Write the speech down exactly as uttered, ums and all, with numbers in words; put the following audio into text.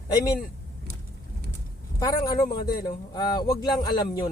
I mean, parang ano mga dre, no? Ah, wag lang alam nyo.